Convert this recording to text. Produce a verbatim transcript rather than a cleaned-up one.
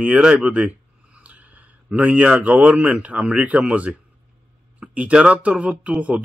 আইব দে নইয়া গভর্নমেন্ট আমেরিকার মাঝে ইতারার তরফতো।